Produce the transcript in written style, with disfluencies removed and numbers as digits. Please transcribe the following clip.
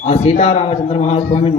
ఆ సీతారామచంద్ర మహాస్వామి.